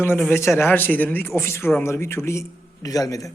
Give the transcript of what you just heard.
Vesaire her şeyi denedik. Ofis programları bir türlü düzelmedi.